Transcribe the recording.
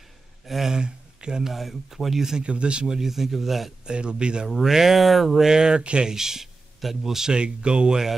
What do you think of this and what do you think of that? It'll be the rare, rare case that will say, go away, I